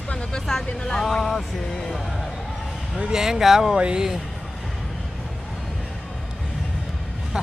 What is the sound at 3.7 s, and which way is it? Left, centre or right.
Speech, right.